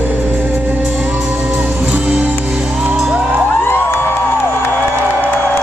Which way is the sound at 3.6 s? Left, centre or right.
Left.